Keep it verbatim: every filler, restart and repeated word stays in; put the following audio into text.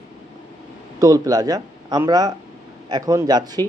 Toll plaza. আমরা এখন যাচ্ছি।